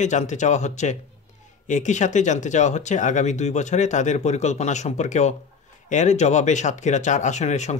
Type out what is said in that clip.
জানতে চাওয়া হচ্ছে। একই সাথে জানতে চাওয়া হচ্ছে আগামী 2 বছরে তাদের পরিকল্পনা সম্পর্কেও। এর জবাবে সাতক্ষীরা ৪ আসনের।